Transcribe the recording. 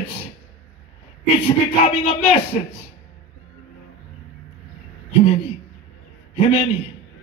It's becoming a message. Emeni. Emeni.